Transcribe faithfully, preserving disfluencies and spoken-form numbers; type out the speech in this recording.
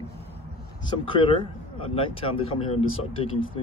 Some critter at nighttime, they come here and they start digging.